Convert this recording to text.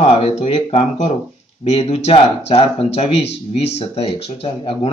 આવે તો એક કામ કરો, 2 દુ 4, 4 પંચા 20, 20 સત્તા 140. આ ગુણ.